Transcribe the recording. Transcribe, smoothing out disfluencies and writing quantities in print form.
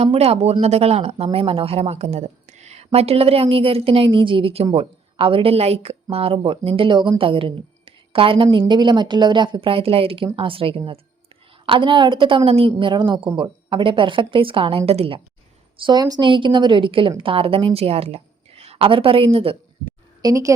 നമ്മുടെ അപൂർണതകളാണ് നമ്മെ മനോഹരമാക്കുന്നത്. മറ്റുള്ളവരെ അംഗീകാരത്തിനായി നീ ജീവിക്കുമ്പോൾ, അവരുടെ ലൈക്ക് മാറുമ്പോൾ നിന്റെ ലോകം തകരുന്നു. കാരണം നിന്റെ വില മറ്റുള്ളവരുടെ അഭിപ്രായത്തിലായിരിക്കും ആശ്രയിക്കുന്നത്. അതിനാൽ അടുത്ത തവണ നീ മിറർ നോക്കുമ്പോൾ അവിടെ പെർഫെക്റ്റ് ഫേസ് കാണേണ്ടതില്ല. സ്വയം സ്നേഹിക്കുന്നവരൊരിക്കലും താരതമ്യം ചെയ്യാറില്ല. അവർ പറയുന്നത്, എനിക്ക്.